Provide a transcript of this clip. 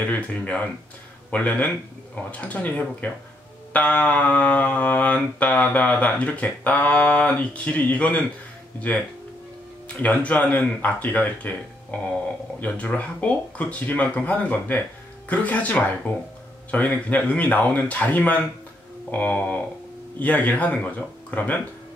예를 들면 원래는 천천히 해볼게요. 딴 따다다 이렇게 딴 이 길이, 이거는 이제 연주하는 악기가 이렇게 연주를 하고 그 길이만큼 하는 건데, 그렇게 하지 말고 저희는 그냥 음이 나오는 자리만 이야기를 하는 거죠. 그러면.